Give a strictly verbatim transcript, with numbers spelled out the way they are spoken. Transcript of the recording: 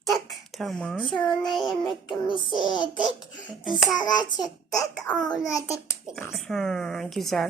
Tamam. Sonra yemekimizi yedik. Dışarı çıktık, oynadık biraz. Ha, güzel.